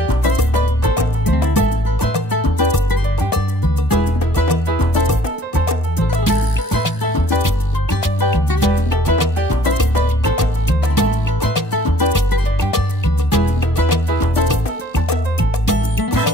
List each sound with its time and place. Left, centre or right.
0.3 s music: left
8.2 s music: left
15.6 s music: left